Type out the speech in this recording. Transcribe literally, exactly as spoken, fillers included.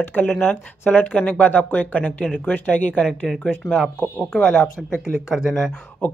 कर लेना है। सेलेक्ट करने के बाद आपको एक कनेक्टिंग रिक्वेस्ट आएगी। कनेक्टिंग रिक्वेस्ट में आपको ओके वाले ऑप्शन पे क्लिक कर देना है।